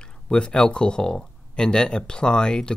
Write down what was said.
with alcohol and then apply the